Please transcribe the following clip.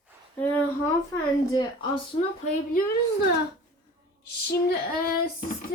Hanımefendi aslında koyabiliyoruz da şimdi siz